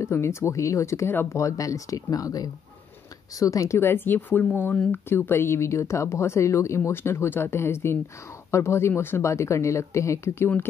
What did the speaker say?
तो मीन्स वो हील हो चुके हैं और अब बहुत बैलेंस स्टेट में आ गए हो। So thank you guys. ये फुल मून के ऊपर ये वीडियो था। बहुत सारे लोग इमोशनल हो जाते हैं इस दिन और बहुत इमोशनल बातें करने लगते हैं क्योंकि उनके।